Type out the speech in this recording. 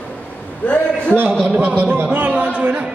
ल धन्यवाद धन्यवाद। म लान्छु होइन।